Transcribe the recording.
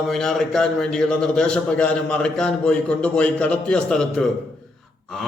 അറക്കാൻ വേണ്ടിയുള്ള നിർദ്ദേശപ്രകാരം അറക്കാൻ പോയി കൊണ്ടുപോയി കടത്തിയ സ്ഥലത്ത്.